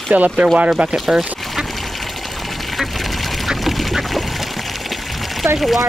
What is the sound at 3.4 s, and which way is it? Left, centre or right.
Duck, centre.